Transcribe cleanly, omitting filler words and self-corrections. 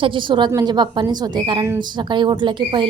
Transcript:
त्याची सुरुवात म्हणजे बाप्पानीच होते, कारण सकाळी उठलं की पहिलं.